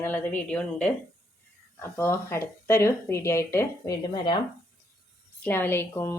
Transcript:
എന്നുള്ളത് വീഡിയോ ഉണ്ട്. അപ്പോൾ അടുത്തൊരു വീഡിയോ ആയിട്ട് വീണ്ടും വരാം. അസ്സലാമു അലൈക്കും.